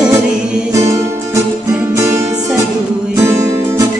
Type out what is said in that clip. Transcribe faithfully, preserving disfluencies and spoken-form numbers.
රැලි සැලුවේ.